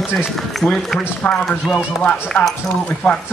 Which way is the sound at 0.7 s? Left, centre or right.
Centre.